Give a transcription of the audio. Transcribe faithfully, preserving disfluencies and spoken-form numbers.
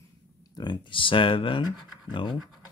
twenty-seven, no.